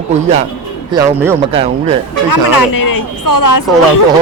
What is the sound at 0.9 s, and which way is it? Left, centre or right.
Speech, centre.